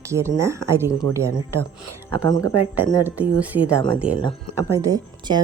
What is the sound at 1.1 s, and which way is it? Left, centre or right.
Speech, right.